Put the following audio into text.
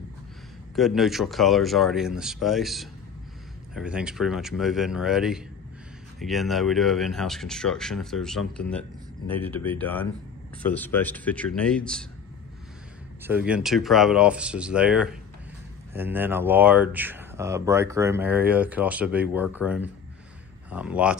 Good neutral colors already in the space. Everything's pretty much move-in ready. Again, though, we do have in-house construction if there's something that needed to be done for the space to fit your needs. So again, two private offices there, and then a large break room area. Could also be workroom. Lots